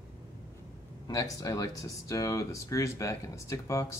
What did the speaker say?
Next, I like to stow the screws back in the stick box.